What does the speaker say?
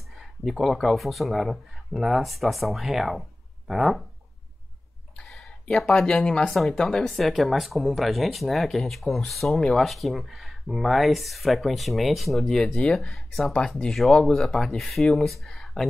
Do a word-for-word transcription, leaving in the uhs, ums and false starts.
De colocar o funcionário na situação real, tá? E a parte de animação, então, deve ser a que é mais comum pra gente, né? A que a gente consome, eu acho que mais frequentemente no dia a dia, que são a parte de jogos, a parte de filmes.